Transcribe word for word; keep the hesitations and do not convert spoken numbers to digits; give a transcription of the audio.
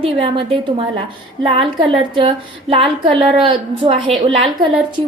दिव्यामध्ये तुम्हाला लाल कलरचं लाल कलर जो आहे, लाल कलरची.